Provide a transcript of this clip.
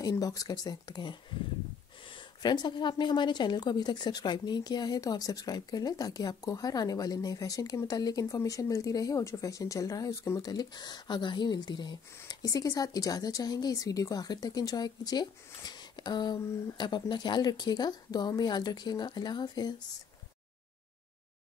Inbox कर सकते हैं। फ्रेंड्स, अगर आपने हमारे चैनल को अभी तक सब्सक्राइब नहीं किया है तो आप सब्सक्राइब कर लें ताकि आपको हर आने वाले नए फैशन के मुतालिक इन्फॉर्मेशन मिलती रहे और जो फैशन चल रहा है उसके मुतालिक आगाही मिलती रहे। इसी के साथ इजाज़त चाहेंगे। इस वीडियो को आखिर तक एंजॉय कीजिए। आप अपना ख्याल रखिएगा, दुआओं में याद रखिएगा। अल्लाह हाफिज़।